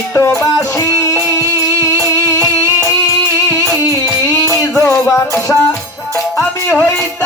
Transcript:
তো বাসি জোবানশা আমি হইতাম।